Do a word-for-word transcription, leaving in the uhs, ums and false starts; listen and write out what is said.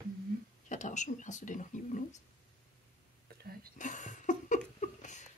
Mhm. Ich hatte auch schon, hast du den noch nie benutzt? Vielleicht.